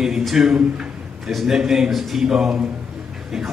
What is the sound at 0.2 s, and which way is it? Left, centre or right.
A man's voice, centre.